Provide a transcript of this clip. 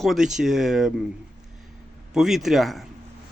Ходить повітря.